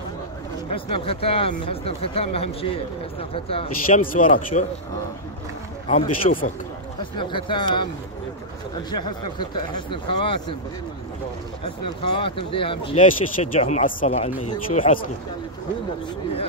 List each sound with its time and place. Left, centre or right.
0.7 s speech: centre
5.9 s speech: centre
8.9 s speech: centre
11.6 s speech: centre